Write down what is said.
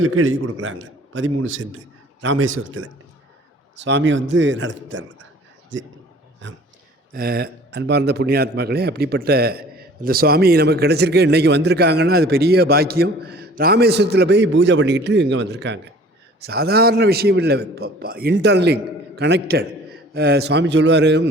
எழுதி கொடுக்குறாங்க. 13 சென்ட் ராமேஸ்வரத்தில் சுவாமி வந்து நடத்தி தரலாம். அன்பார்ந்த புண்ணியாத்மாக்களே, அப்படிப்பட்ட அந்த சுவாமி நமக்கு கிடச்சிருக்கு. இன்றைக்கி வந்திருக்காங்கன்னா அது பெரிய பாக்கியம். ராமேஸ்வரத்தில் போய் பூஜை பண்ணிக்கிட்டு இங்கே வந்திருக்காங்க. சாதாரண விஷயம் இல்லை. Interlink connected. சுவாமி சொல்லுவார்.